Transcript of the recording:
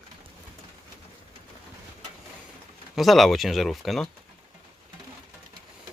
No zalało ciężarówkę, no.